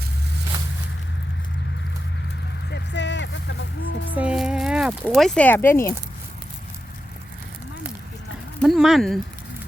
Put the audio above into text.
แซ่บๆ กับตำบักหุ่ง แซ่บๆ โอ้ย แซ่บเด้นี่ มันมัน